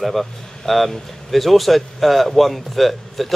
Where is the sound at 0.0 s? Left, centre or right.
Centre.